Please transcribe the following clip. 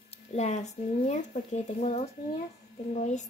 Las niñas, porque tengo dos niñas. Tengo esta.